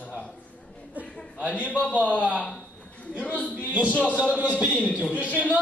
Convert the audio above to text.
Алі Баба і розбійник. Ну що, 40 розбійників? Тишина!